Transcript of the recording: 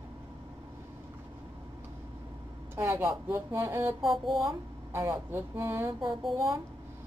And I got this one in a purple one. I got this one in a purple one.